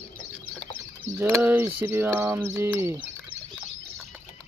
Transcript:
Jai Shri Ram ji.